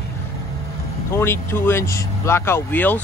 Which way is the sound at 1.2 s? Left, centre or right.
Centre.